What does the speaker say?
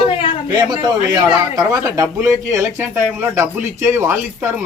ప్రేమతో వేయాలా. తర్వాత డబ్బులకి ఎలక్షన్ టైంలో డబ్బులు ఇచ్చేది వాళ్ళు ఇస్తారు.